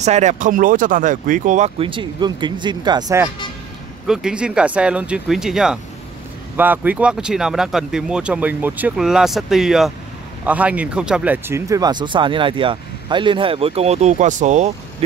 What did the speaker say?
Xe đẹp không lỗi cho toàn thể quý cô bác quý anh chị, gương kính zin cả xe. Gương kính zin cả xe luôn chứ quý anh chị nhá. Và quý cô bác quý chị nào mà đang cần tìm mua cho mình một chiếc Lacetti 2009 phiên bản số sàn như này thì hãy liên hệ với Công Ô Tô qua số.